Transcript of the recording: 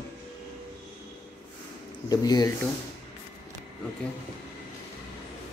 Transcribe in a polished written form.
WL2, okay.